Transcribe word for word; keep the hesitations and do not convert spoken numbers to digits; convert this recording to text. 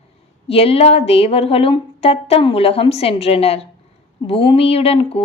எல்லா தேவர்களும் தத்தம் உலகம் சென்றனர். பூமியுடன்.